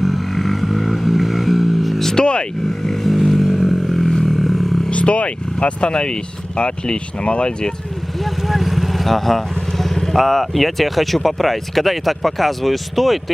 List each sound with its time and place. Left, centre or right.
0.0 s vehicle: centre
2.0 s vehicle: left
3.0 s vehicle: centre
4.3 s a sound: centre
4.9 s vehicle: left
6.6 s speech: left
8.5 s vehicle: centre
10.1 s speech: centre